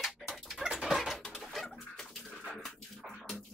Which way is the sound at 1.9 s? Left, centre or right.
Centre.